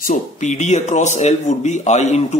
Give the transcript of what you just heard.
So PD across L would be I into